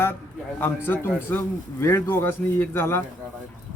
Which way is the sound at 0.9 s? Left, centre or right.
Left.